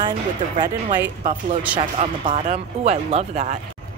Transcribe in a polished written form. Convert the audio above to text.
With the red and white buffalo check on the bottom. Ooh, I love that.